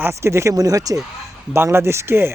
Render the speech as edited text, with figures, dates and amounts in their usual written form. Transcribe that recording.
আজকে দেখে মনে হচ্ছে বাংলাদেশকে।